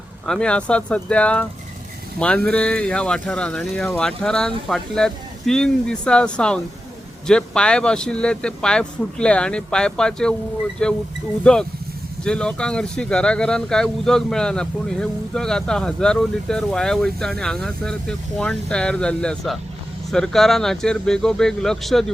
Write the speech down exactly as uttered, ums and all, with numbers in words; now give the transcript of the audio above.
आमी आसात सद्या मांद्रे ह्या वाठारान आनी ह्या वाठारान फाटल्या तीन दिसां सावन जे पायप आशिल्ले ते पायप फुटले आनी पायपाचे उ- जे उदक जे लोकांक हरशीं घरा घरान कांय उदक मेळना, पूण हे उदक आतां हजारो लिटर वाया वयता आनी हांगासर ते कोंड तयार जाल्ले आसा. सरकारान हाचेर बेगोबेग लक्ष दिवं.